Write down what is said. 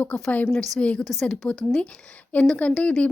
ఒక 5 మినిట్స్ వేగితే సరిపోతుంది. ఎందుకంటే ఇది.